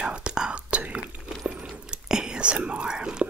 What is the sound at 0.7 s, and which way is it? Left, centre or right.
Whispering, right.